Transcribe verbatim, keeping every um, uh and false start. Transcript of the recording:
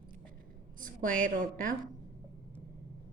Square root of.